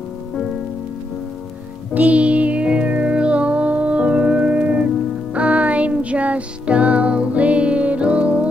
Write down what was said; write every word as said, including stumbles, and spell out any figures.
Dear Lord, I'm just a little.